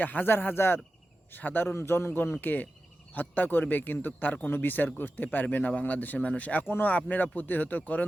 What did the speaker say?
হাজার হাজার সাধারণ জনগণকে হত্যা করবে, কিন্তু তার কোনো বিচার করতে পারবে না বাংলাদেশের মানুষ। এখনও আপনারা প্রতিহত করেন।